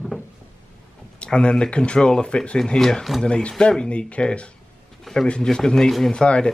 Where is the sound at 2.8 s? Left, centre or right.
Centre.